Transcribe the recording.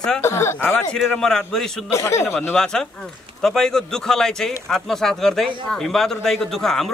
हावा छिरेर म रातभरि सुत्न सकिनँ भन्नुभएको छ। तपाईँको दुःखलाई चाहिँ आत्मसात गर्दै भीमबहादुर दाईको दुःख हाम्रो।